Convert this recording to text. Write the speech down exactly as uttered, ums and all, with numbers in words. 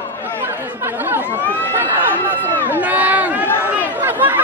Tenang.